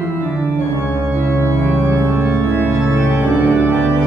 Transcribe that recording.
(no speech)